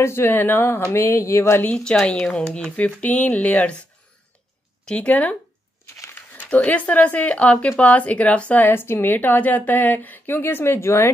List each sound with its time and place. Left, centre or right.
0.0 s a woman's voice: left
0.9 s speech: left
1.9 s speech: centre
4.8 s speech: left
6.5 s a woman's voice: left